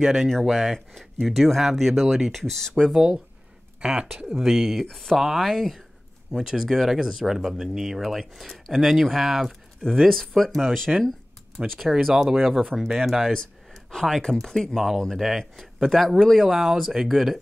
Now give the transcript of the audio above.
Get in your way. You do have the ability to swivel at the thigh, which is good. I guess it's right above the knee, really. And then you have this foot motion, which carries all the way over from Bandai's high complete model in the day. But that really allows a good